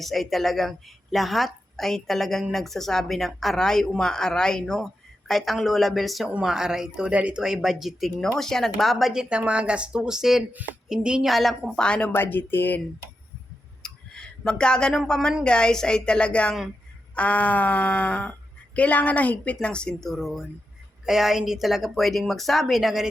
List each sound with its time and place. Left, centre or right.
0.0 s a woman's voice: centre
7.4 s speech: centre
8.2 s a woman's voice: centre
9.3 s speech: centre
10.5 s speech: right
10.8 s a woman's voice: centre
11.8 s speech: centre
12.1 s speech: left
13.8 s a woman's voice: centre